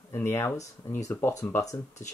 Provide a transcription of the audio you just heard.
and the hours and use the bottom button to